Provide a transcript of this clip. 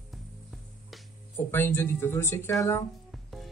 خب، من اینجا دیکتاتور رو چک کردم.